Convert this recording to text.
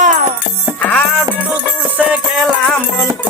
হাডুডু জুড়ছে খেলা মন।